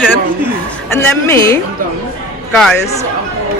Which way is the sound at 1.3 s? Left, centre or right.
Centre.